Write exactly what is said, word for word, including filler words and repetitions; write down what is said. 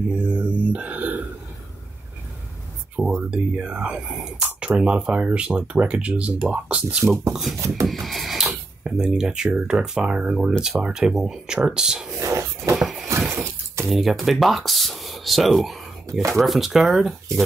And for the uh, terrain modifiers like wreckages and blocks and smoke. And then you got your direct fire and ordnance fire table charts. And you got the big box. So you got your reference card, you got